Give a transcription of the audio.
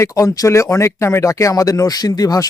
অঞ্চলে অনেক নামে ডাকে, আমাদের নরসিংদী ভাষা।